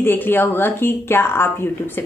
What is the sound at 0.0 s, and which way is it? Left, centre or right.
A woman's voice, left.